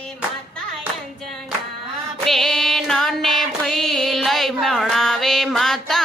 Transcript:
માતા અંજના. બેનને ફી લઈ ભણાવે માતા.